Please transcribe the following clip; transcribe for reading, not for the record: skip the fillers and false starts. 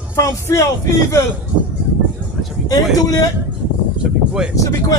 From fear of evil. Ain't too late. Should be quiet. Should be quiet.